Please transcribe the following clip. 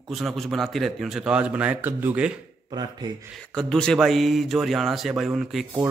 कुछ ना कुछ बनाती रहती हूँ उनसे। तो आज बनाए कद्दू के पराठे। कद्दू से भाई जो हरियाणा से भाई उनके कोड़ा।